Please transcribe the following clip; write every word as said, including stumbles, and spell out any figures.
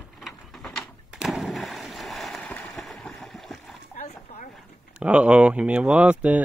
That was a far one. Uh-oh, he may have lost it.